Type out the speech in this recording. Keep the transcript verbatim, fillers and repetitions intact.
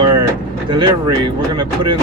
Delivery, we're gonna put in.